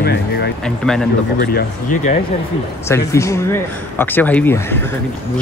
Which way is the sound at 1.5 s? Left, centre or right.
Left.